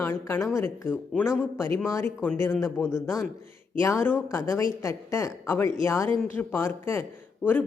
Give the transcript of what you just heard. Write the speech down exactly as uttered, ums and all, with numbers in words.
நாள் கணவருக்கு உணவு பரிமாறிக் கொண்டிருந்தபோதுதான் யாரோ கதவை தட்ட அவள் யாரென்று பார்க்க ஒரு.